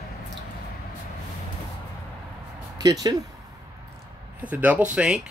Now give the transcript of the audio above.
Kitchen has a double sink.